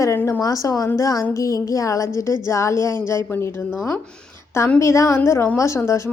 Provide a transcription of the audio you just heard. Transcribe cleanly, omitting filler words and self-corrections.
2 மாதம் வந்து அங்கேயும் இங்கேயும் அலைஞ்சிட்டு ஜாலியாக என்ஜாய் பண்ணிகிட்டு இருந்தோம். தம்பி தான் வந்து ரொம்ப சந்தோஷமாக.